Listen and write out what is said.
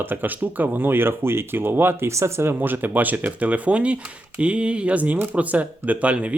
Така штука, воно і рахує кіловат, і все це ви можете бачити в телефоні. І я зніму про це детальне відео.